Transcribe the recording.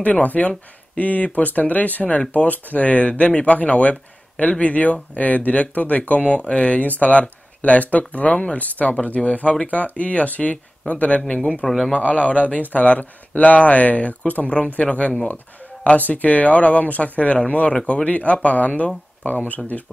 Continuación, y pues tendréis en el post de mi página web el vídeo directo de cómo instalar la stock ROM, el sistema operativo de fábrica, y así no tener ningún problema a la hora de instalar la Custom ROM CyanogenMod. Así que ahora vamos a acceder al modo recovery apagamos el dispositivo.